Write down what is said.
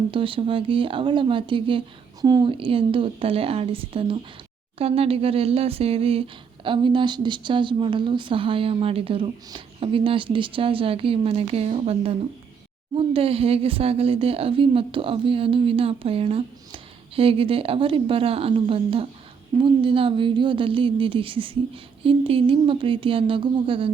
ಸಂತೋಷವಾಗಿ ಅವಳ ಮಾತಿಗೆ ಹ್ಞೂ ಎಂದು ತಲೆ ಆಡಿಸಿದನು. ಕನ್ನಡಿಗರೆಲ್ಲ ಸೇರಿ ಅವಿನಾಶ್ ಡಿಸ್ಚಾರ್ಜ್ ಮಾಡಲು ಸಹಾಯ ಮಾಡಿದರು. ಅವಿನಾಶ್ ಡಿಸ್ಚಾರ್ಜ್ ಆಗಿ ಮನೆಗೆ ಬಂದನು. ಮುಂದೆ ಹೇಗೆ ಸಾಗಲಿದೆ ಅವಿ ಮತ್ತು ಅನುವಿನ ಪಯಣ? ಹೇಗಿದೆ ಅವರಿಬ್ಬರ ಅನುಬಂಧ? ಮುಂದಿನ ವಿಡಿಯೋದಲ್ಲಿ ನಿರೀಕ್ಷಿಸಿ. ಇಂತಿ ನಿಮ್ಮ ಪ್ರೀತಿಯ ನಗುಮುಖದ.